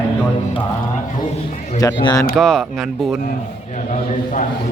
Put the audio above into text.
จัดงานก็งานบุญ เราได้สร้าง